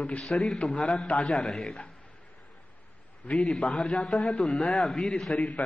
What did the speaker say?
क्योंकि शरीर तुम्हारा ताजा रहेगा। वीर्य बाहर जाता है तो नया वीर्य शरीर।